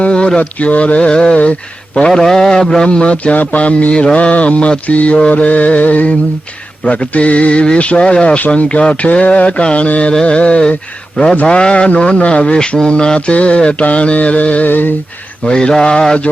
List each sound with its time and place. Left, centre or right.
0.0 s speech: left
2.0 s speech: centre
3.3 s music: left
6.8 s speech: left
8.4 s music: left
10.1 s speech: left
13.8 s music: left
15.4 s speech: left